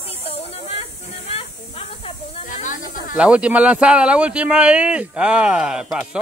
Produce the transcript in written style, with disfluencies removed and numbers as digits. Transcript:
Una más, una más. Vamos a por una más. La última lanzada, la última y... Ah, pasó.